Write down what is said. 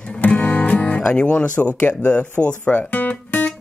And you want to sort of get the 4th fret.